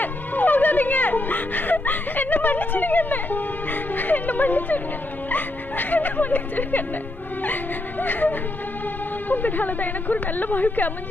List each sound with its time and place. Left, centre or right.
0.0 s a woman's voice: left